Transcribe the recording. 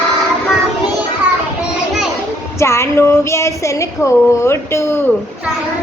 ચાનું વ્યસન ખોટું.